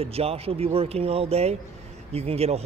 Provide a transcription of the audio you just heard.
Josh will be working all day. You can get a